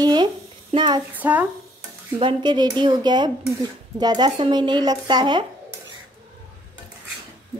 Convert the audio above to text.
ये कितना अच्छा बन के रेडी हो गया है, ज़्यादा समय नहीं लगता है।